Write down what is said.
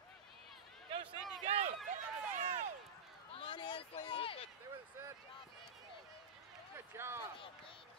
Go, Sydney, go! Come on, Ansley. Stay with it, Sid. Good job.